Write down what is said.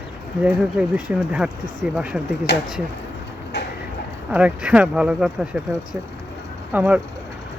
যাই হোক, এই বৃষ্টির মধ্যে হাঁটতেছি, বাসার দিকে যাচ্ছি। আর একটা ভালো কথা, সেটা হচ্ছে আমার